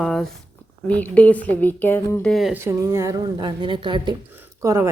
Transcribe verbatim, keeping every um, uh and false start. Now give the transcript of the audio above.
Week ഡേയ്സിൽ, weekend ശനി ഞായറും ഉണ്ടാകുന്നതിനെക്കാട്ടി കുറവായിരിക്കും.